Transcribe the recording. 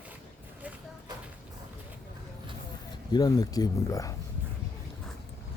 이런 느낌입니다.